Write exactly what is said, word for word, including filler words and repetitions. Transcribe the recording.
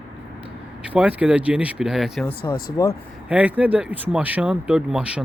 Kifayət qədər geniş bir həyətyanı sahəsi var. Həyətinə də üç maşın, dörd maşın.